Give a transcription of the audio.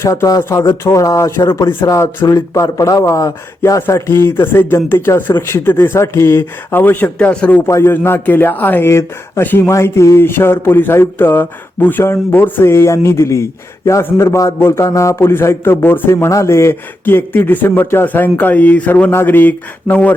वर्षाचा स्वागत सोहळा शहर परिसरात सुरळीत पार पडावा यासाठी तसेच जनतेच्या सुरक्षिततेसाठी आवश्यक त्या सर्व उपाययोजना केल्या आहेत, अशी माहिती शहर पोलीस आयुक्त भूषण बोरसे यांनी दिली. या संदर्भात बोलताना पोलीस आयुक्त बोरसे म्हणाले की 31 डिसेंबरच्या सायंकाळी सर्व नागरिक 9.